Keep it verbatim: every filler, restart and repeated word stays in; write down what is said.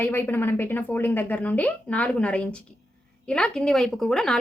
పై వైపున మనం పెట్టిన ఫోల్డింగ్ దగ్గర నుండి నాలుగున్నర ఇంచుకి ఇలా కింది వైపుకు కూడా నాలుగు.